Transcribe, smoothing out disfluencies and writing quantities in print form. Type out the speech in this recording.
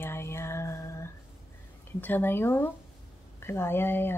아야. 괜찮아요? 배가 아야야.